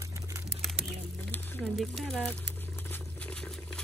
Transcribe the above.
Magic sarap.